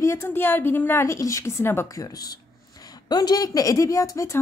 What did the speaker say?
Edebiyatın diğer bilimlerle ilişkisine bakıyoruz. Öncelikle edebiyat ve